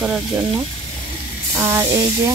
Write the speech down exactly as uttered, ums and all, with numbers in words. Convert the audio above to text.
করার জন্য। আর এই যে।